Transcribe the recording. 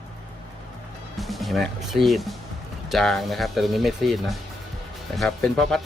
เห็นไหมซีด จางนะครับ แต่ตรงนี้ไม่ซีดนะครับ เป็นเพราะพลาส